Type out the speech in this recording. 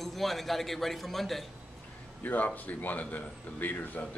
Move on and got to get ready for Monday. You're obviously one of the leaders of